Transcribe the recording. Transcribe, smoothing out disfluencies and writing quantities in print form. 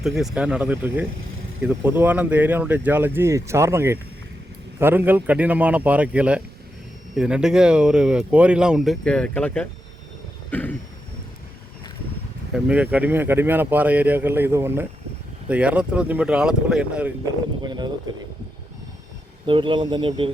Scan நடந்துகிட்ருக்கு. இது பொதுவான இந்த ஏரியாவுடைய ஜியாலஜி சார்னகைட், கருங்கல் கடினமான பாறை கீழே. இது நெடுக ஒரு கோரிலாம் உண்டு கிழக்க. மிக கடுமையான பாறை ஏரியாக்களில் இது ஒன்று. இந்த 225 மீட்டர் ஆழத்துக்குள்ளே என்ன இருக்குங்கிறது இன்னும் கொஞ்சம் நேரம் தான் தெரியும். இந்த வீட்டிலலாம் தண்ணி எப்படி இருக்குது?